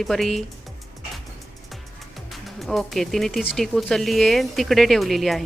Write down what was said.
परी. ओके, तिने ती स्टिक उचलली आहे, तिकडे ठेवलेली आहे.